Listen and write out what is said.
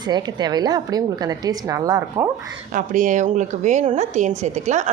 சேர்க்க தேவையில்லை, அப்படியே உங்களுக்கு அந்த டேஸ்ட் நல்லாயிருக்கும். அப்படி உங்களுக்கு வேணும்னா தேன் சேர்த்துக்கலாம்.